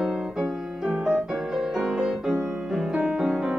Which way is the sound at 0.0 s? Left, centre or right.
Centre.